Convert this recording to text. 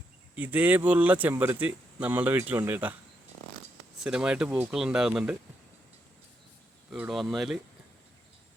ഇതേപോലുള്ള ചെമ്പരത്തി നമ്മളുടെ വീട്ടിലുണ്ട് കേട്ടാ. സ്ഥിരമായിട്ട് പൂക്കളുണ്ടാകുന്നുണ്ട്. ഇവിടെ വന്നാൽ.